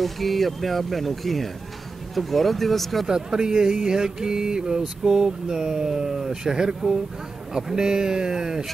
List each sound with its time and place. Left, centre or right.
0.0 s speech: centre
3.1 s speech: centre